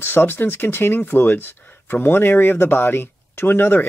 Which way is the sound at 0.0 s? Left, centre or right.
Left.